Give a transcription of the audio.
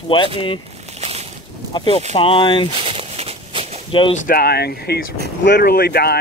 Sweating. I feel fine. Joe's dying. He's literally dying.